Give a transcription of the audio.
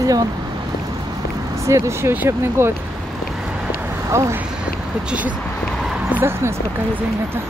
Следующий учебный год. Ой, хоть чуть-чуть вздохнуть, пока людей нету.